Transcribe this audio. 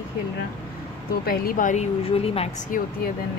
खेल रहा है। तो पहली बारी यूजुअली मैक्स की होती है, then.